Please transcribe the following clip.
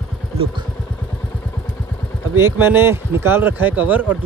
Look, अब एक मैंने निकाल रखा है कवर और।